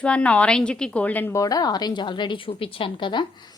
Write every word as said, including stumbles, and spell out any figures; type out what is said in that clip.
One ఆరెంజ్కి golden border. Orange already చూపించాను కదా.